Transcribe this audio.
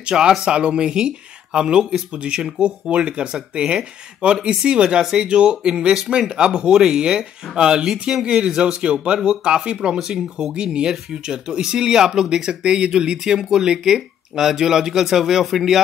4 सालों में ही हम लोग इस पोजीशन को होल्ड कर सकते हैं। और इसी वजह से जो इन्वेस्टमेंट अब हो रही है लिथियम के रिजर्व्स के ऊपर, वो काफ़ी प्रॉमिसिंग होगी नियर फ्यूचर। तो इसीलिए आप लोग देख सकते हैं ये जो लिथियम को लेके geological survey of India.